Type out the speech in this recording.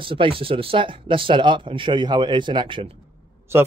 That's the basis of the set. Let's set it up and show you how it is in action. So I've